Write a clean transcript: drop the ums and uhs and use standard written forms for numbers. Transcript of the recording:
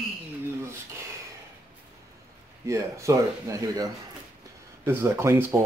Yeah, so now here we go. This is a Klingspor